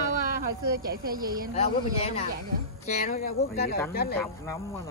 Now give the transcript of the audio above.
Hồi xưa chạy xe gì anh? Quất xe nè. Xe nó quất cái là chết liền. Nóng quá.